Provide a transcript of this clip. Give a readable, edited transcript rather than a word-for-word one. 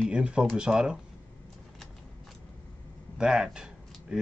InFocus Auto. That